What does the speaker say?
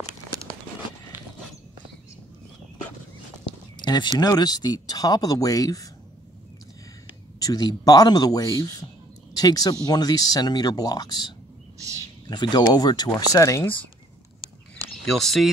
And if you notice, the top of the wave to the bottom of the wave takes up one of these centimeter blocks. And if we go over to our settings, you'll see